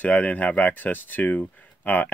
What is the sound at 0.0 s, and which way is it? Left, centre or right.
Speech, left.